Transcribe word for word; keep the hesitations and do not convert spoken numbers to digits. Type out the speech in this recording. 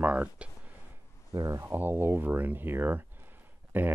Marked. They're all over in here.